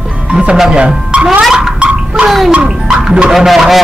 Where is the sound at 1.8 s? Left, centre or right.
Right.